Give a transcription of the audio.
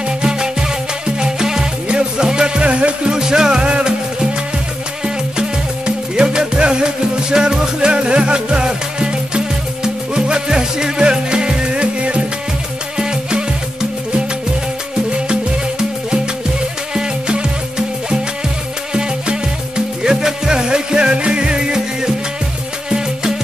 يا بصحبته كلو شار، يا ودرته كلو شار وخلالها عالدار وبغته شيباني. يا درته هيكالي.